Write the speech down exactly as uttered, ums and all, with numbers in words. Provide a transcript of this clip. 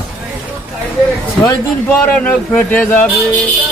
ছয় দিন পর অনেক ফেটে যাবে।